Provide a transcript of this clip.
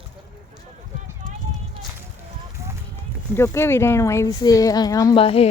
જો કેવી રેણું આવી છે, અહીંયા આંબા હે.